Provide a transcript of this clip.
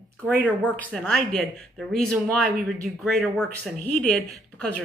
greater works than I did. The reason why we would do greater works than he did is because